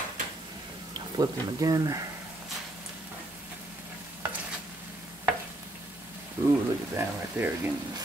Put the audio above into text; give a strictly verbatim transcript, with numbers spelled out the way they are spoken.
Flip them again. Ooh, look at that right there again.